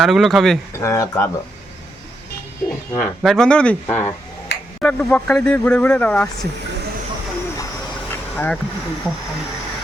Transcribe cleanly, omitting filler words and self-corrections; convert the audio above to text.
নাড়ুগুলো খাবে? হ্যাঁ, খাবো। হ্যাঁ। লাইট বন্ধ করে দিই? হ্যাঁ। একটু বকখালি দিয়ে ঘুরে ঘুরে তারপর আসছি। আর।